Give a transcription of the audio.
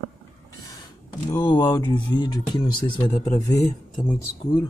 No áudio e vídeo aqui, não sei se vai dar pra ver, tá muito escuro.